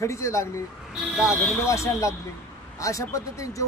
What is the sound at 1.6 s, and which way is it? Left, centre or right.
Speech, left.